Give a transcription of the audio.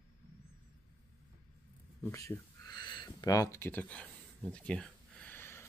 Вообще, пятки так, такі.